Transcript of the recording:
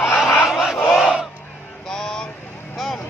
สองสาม